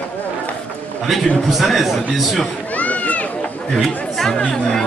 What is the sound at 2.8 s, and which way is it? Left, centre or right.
Run, left.